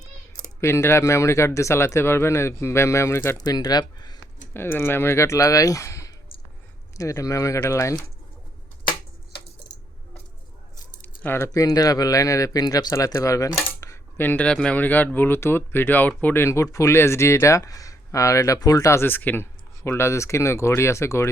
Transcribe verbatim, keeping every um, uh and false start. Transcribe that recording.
Pen drive, memory card দিয়ে চালাতে পারবেন। Memory card, pen drive, memory card লাগাই, এটা মেমোরি কার্ডের লাইন আর পেন ড্রাইভের লাইন, এটা পেন ড্রাইভ চালাতে পারবেন। Pen drive, memory card, Bluetooth, video output, input, full H D এটা। আর এটা full touch screen, full touch screen. ঘড়ি আছে, ঘড়ি।